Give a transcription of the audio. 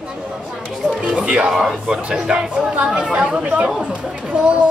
Ja, Gott sei Dank.